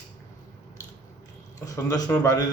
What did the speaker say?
সন্ধ্যার সময় বাইরে।